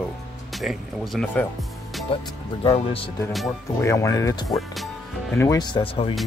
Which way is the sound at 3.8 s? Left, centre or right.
Centre.